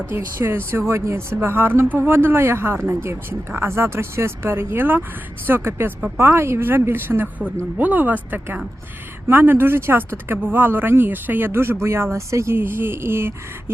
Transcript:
Якщо я сьогодні себе гарно поводила, я гарна дівчинка, а завтра щось переїла, все, капець папа, і вже більше не худну. Було у вас таке? У мене дуже часто таке бувало раніше, я дуже боялася їжі і